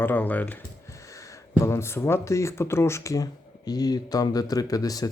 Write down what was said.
Паралель. Балансувати їх потрошки. І там, де 3,50.